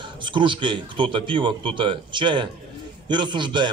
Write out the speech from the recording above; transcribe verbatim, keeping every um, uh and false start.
С кружкой кто-то пива, кто-то чая. И рассуждаем.